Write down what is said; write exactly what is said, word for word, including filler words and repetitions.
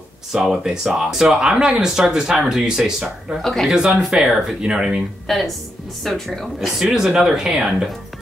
Saw what they saw. So I'm not gonna start this timer until you say start. Okay. Because it's unfair if it, you know what I mean? That is so true. As soon as another hand